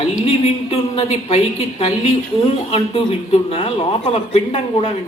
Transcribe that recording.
తల్లి వింటున్నది పైకి తల్లి ఊ అంటూ వింటున్నా లోపల పిండం కూడా వింటున్నది.